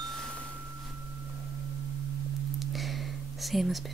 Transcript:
Same as before.